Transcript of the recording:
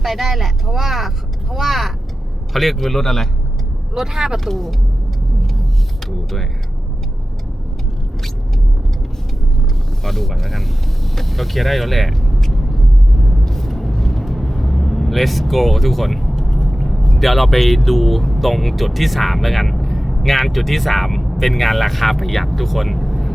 ไปได้แหละ เพราะว่า เขาเรียกว่ารถอะไร รถ5ประตู ดูด้วย ขอดูก่อนแล้วกัน เราเคลียร์ได้แล้วแหละ Let's go ทุกคน เดี๋ยวเราไปดูตรงจุดที่ 3 แล้วกัน งานจุดที่ 3 เป็นงานราคาประหยัดทุกคน